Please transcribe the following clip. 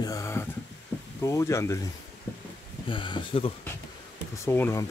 야, 도저히 안 들리네. 야, 저도 또 소원을 한번.